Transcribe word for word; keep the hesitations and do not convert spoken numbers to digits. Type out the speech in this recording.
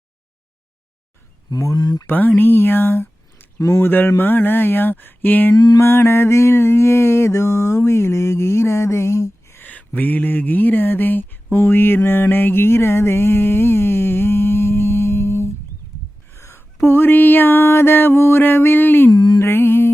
முன் பனியா முதல் மழையா என் மனதில் ஏதோ விழுகிறதே விழுகிறதே உயிர் நனைகிறதே. புரியாத உறவில் நின்றே.